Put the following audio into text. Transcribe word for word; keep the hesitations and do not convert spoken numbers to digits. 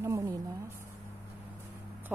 น้ำมันนี่นะ